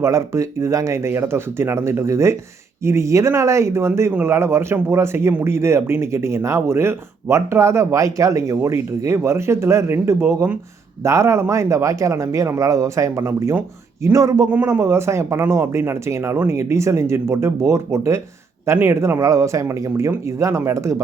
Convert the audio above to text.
வளர்ப்பு இதுதாங்க இந்த இடத்த சுற்றி நடந்துகிட்டு இருக்குது. இது எதனால் இது வந்து இவங்களால் வருஷம் பூரா செய்ய முடியுது அப்படின்னு கேட்டிங்கன்னா, ஒரு வற்றாத வாய்க்கால் இங்கே ஓடிட்டுருக்கு. வருஷத்தில் 2 போகம் தாராளமாக இந்த வாய்க்காலை நம்பியே நம்மளால் விவசாயம் பண்ண முடியும். இன்னொரு போகமும் நம்ம விவசாயம் பண்ணணும் அப்படின்னு நினச்சிங்கனாலும் நீங்கள் டீசல் இன்ஜின் போட்டு போர் போட்டு தண்ணி எடுத்து நம்மளால் விவசாயம் பண்ணிக்க முடியும். இதுதான் நம்ம இடத்துக்கு.